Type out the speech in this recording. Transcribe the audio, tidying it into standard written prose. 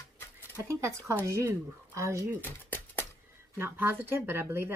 I think that's called au jus. Au jus. Not positive, but I believe